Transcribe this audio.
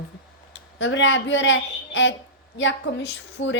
Dobra, biorę jakąś furę.